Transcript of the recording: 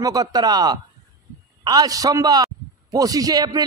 কর্মকর্তারা। আজ সোমবার 25শে এপ্রিল।